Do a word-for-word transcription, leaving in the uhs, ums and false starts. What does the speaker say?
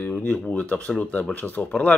У них будет абсолютное большинство в парламенте.